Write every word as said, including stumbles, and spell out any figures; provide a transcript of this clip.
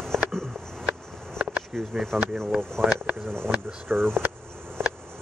Excuse me if I'm being a little quiet because I don't want to disturb.